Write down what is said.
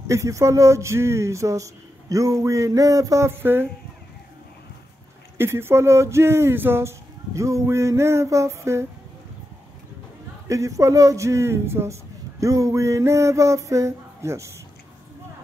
If you follow Jesus, you will never fail. If you follow Jesus, you will never fail. If you follow Jesus, you will never fail. Yes.